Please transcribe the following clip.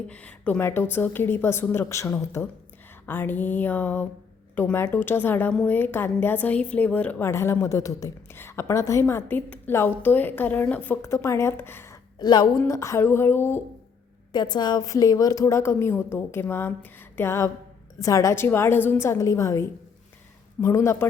टोमॅटोचं किडीपासून रक्षण होतं आणि टोमॅटोच्या झाडामुळे कांद्याचाही फ्लेवर वाढायला मदत होते. आपण आता हे मातीत लावतो आहे कारण फक्त पाण्यात लावून हळूहळू त्याचा फ्लेवर थोडा कमी होतो किंवा त्या झाडाची वाढ अजून चांगली व्हावी म्हणून आपण.